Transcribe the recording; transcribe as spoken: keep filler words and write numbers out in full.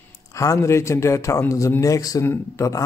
Hanreichen der zu unserem Nächsten, dat.